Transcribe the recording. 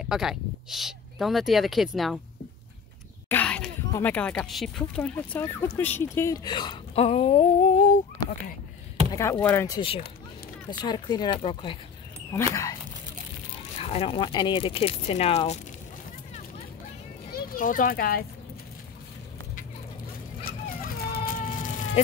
Okay, shh. Don't let the other kids know. God, oh my God, she pooped on herself. Look what she did. Oh, okay. I got water and tissue. Let's try to clean it up real quick. Oh my God. I don't want any of the kids to know. Hold on, guys.